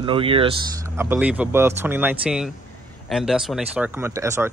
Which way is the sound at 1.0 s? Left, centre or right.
Centre.